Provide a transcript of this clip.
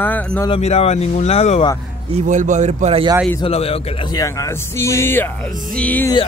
No lo miraba en ningún lado, va. Y vuelvo a ver para allá y solo veo que le hacían así, así,